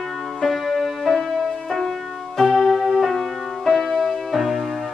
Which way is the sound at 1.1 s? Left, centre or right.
Centre.